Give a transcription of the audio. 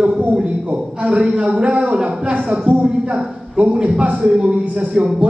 Público, han reinaugurado la plaza pública como un espacio de movilización. Por